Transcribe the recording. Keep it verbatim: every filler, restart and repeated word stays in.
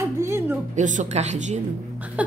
Cardino. Eu sou Cardino?